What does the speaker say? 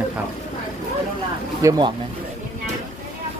นะครับ เดี๋ยวหมวกนะ